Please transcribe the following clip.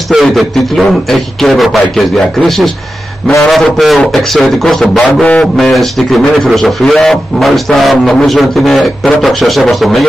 Στερείται τίτλων, έχει και ευρωπαϊκές διακρίσεις, με έναν άνθρωπο εξαιρετικό στον πάγκο, με συγκεκριμένη φιλοσοφία. Μάλιστα νομίζω ότι είναι πέρα από το αξιοσέβαστο μέγεθος.